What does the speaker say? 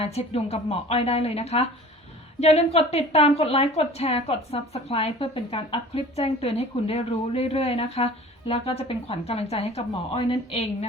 เช็คดวงกับหมออ้อยได้เลยนะคะ อย่าลืมกดติดตามกดไลค์กดแชร์กด Subscribe เพื่อเป็นการอัพคลิปแจ้งเตือนให้คุณได้รู้เรื่อยๆนะคะ แล้วก็จะเป็นขวัญกำลังใจให้กับหมออ้อยนั่นเองนะ